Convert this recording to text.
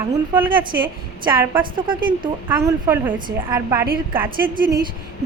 আঙুল ফল গাছে 4-5 থোকা কিন্তু আঙুল ফল হয়েছে। আর বাড়ির গাছের জিনিস।